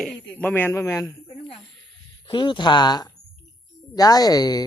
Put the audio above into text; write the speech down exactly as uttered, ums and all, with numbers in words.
บ่แมนบ่แมน เป็นน้ำหยัง คือถ้า ย้ายไอ้